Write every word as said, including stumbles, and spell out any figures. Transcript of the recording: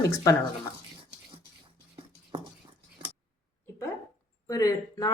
Mix பண்ணணும் நம்ம. இப்போ ஒரு.